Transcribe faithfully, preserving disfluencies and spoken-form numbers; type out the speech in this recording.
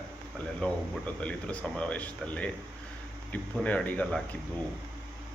ಅಲ್ಲೆಲ್ಲೋ ಹೋಗ್ಬಿಟ್ಟು ದಲಿತರ ಸಮಾವೇಶದಲ್ಲಿ ಟಿಪ್ಪುನೇ ಅಡಿಗಲ್ಲು ಹಾಕಿದ್ದು.